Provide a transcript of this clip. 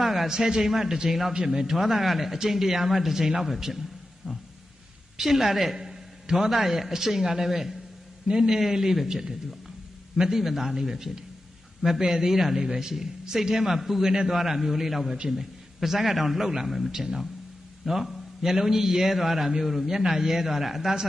က10ချိန်မှတစ်ချိန်လောက်ဖြစ်မယ်။ဒေါသကလည်းအချိန်100မှတစ်ချိန်လောက်ပဲဖြစ်မယ်။ဟောဖြစ်လာတဲ့ဒေါသရဲ့အချိန်ကလည်းပဲနည်းနည်းလေးပဲဖြစ်တယ်။သူကမတိမတာလေးပဲဖြစ်တယ်။မပယ်သေးတာလေးပဲရှိတယ်။စိတ်ထဲမှာပူကနေသွားတာမျိုးလေးလောက်ပဲဖြစ်မယ်။ပါးစပ်ကတောင်လှုပ်လာမယ်မထင်တော့နော်။မျက်လုံးကြီးရဲသွားတာမျိုးတို့မျက်နှာရဲသွားတာအသား